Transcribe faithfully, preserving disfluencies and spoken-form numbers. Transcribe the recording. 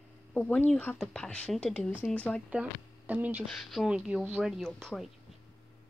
But when you have the passion to do things like that, that means you're strong, you're ready, you're brave.